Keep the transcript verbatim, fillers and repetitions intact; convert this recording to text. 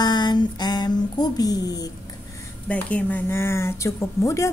M kubik. Bagaimana? Cukup mudah.